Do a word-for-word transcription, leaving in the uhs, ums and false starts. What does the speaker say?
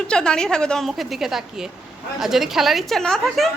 চুপচাপ দাঁড়িয়ে থাকবে তোমার মুখের দিকে তাকিয়ে। আর যদি খেলার ইচ্ছা না থাকে।